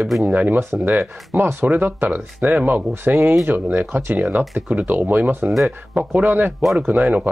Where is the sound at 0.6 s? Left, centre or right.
Right.